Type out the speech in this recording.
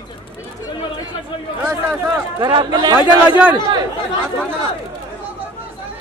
Sir आपके भाईजान भाईजान।